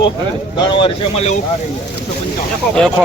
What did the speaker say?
ત્રણ વાર છે, એમાં લેવું.